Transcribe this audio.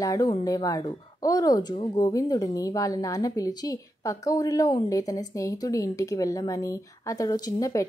ఉండేవాడు. ఓ రోజు గోవిందుడిని వాళ్ళ నాన్న పిలిచి పక్క ఊరిలో ఉండే తన స్నేహితుడి ఇంటికి వెళ్ళమని, అతడు చిన్న